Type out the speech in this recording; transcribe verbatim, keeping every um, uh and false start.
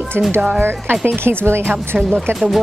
And dark. I think he's really helped her look at the world.